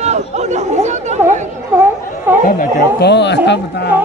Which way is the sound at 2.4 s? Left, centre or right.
Left.